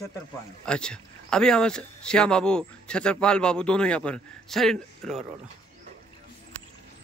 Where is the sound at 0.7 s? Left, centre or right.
Centre.